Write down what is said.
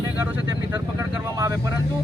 ગુનેગારો છે તેમની ધરપકડ કરવામાં આવે, પરંતુ